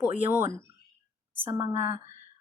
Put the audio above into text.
po yon sa mga.